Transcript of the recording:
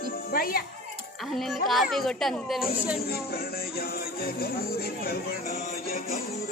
నిన్ను కాపీ కొట్టి అంతే.